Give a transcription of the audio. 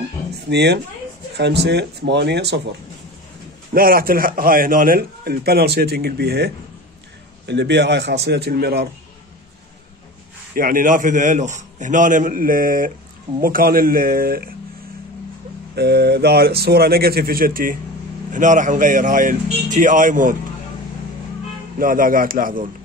2580. هنا راح هاي هنا ال panel setting اللي بيها هاي خاصية ال mirror، يعني نافذة لخ. هنا مكان إذا الصورة negative اجتي، هنا راح نغير هاي ال TI mode. هنا إذا قاعد تلاحظون.